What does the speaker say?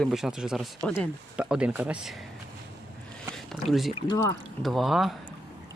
Будемо починати вже зараз. Один. Один карась. Так, друзі, Два. Два.